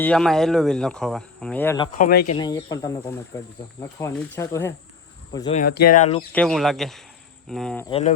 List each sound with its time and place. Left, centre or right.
0.0 s speech: centre
2.0 s speech: left
2.3 s speech: centre
5.5 s speech: left
6.3 s speech: centre
7.9 s speech: centre